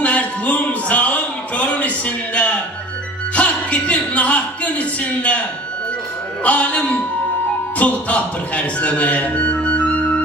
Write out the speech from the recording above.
Məzlum, zalım korun içində, haqq itib nahaqqın içində, alim pul tapır xərcləməyə.